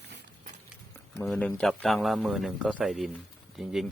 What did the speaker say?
มือหนึ่งจับตั้งแล้วมือหนึ่งก็ใส่ดิน จริงๆ